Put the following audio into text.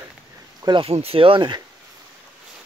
Quella funzione.